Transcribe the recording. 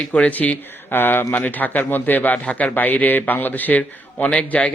করেছি, মানে ঢাকার মধ্যে বা ঢাকার বাইরে বাংলাদেশের অনেক জায়গায়।